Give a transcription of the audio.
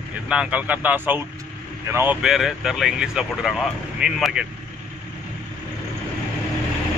இதுதான் கல்கத்தா சவுத் என்னவோ பேர் தெரில, இங்கிலீஷில் போட்டுருக்காங்க. மீன் மார்க்கெட்.